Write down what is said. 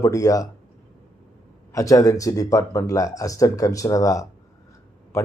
நல்லபடியாக HRNC டிபார்ட்மெண்ட்டில் assistant கமிஷனராக.